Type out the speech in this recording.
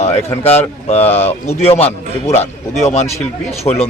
এখানকার উদীয়মান ত্রিপুরার উদীয়মান শিল্পী শৈলন।